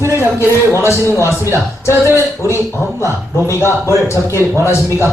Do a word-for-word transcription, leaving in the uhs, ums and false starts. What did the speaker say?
를 잡기를 원하시는 것 같습니다. 자, 그러면 우리 엄마 로미가 뭘 잡기를 원하십니까?